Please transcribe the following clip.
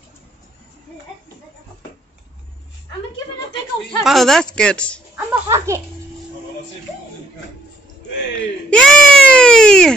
I'm gonna give it a big old hug. Oh, that's good. I'm gonna hug it. Yay!